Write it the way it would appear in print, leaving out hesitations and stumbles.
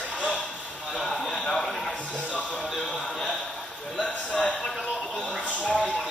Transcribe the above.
Like that, yeah. That's the stuff I'm doing that, yeah. Well, let's.